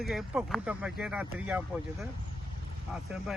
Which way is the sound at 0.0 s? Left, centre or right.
Centre.